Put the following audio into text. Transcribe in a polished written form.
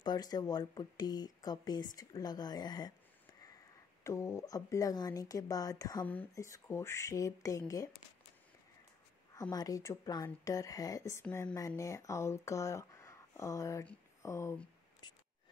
ऊपर से wall putty का पेस्ट लगाया है। तो अब लगाने के बाद हम इसको शेप देंगे। हमारे जो प्लांटर है इसमें मैंने आउल का।